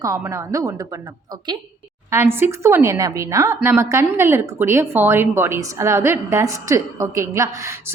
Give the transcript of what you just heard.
காமனாக வந்து உண்டு பண்ணும். Okay, and sixth one என்ன அப்படின்னா நம்ம கண்களில் இருக்கக்கூடிய ஃபாரின் பாடிஸ், அதாவது டஸ்ட்டு. ஓகேங்களா?